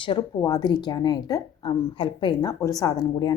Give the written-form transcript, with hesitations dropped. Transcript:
പോവാതിരിക്കാനായിട്ട് help ചെയ്യുന്ന ഒരു സാധനം കൂടിയാണ്.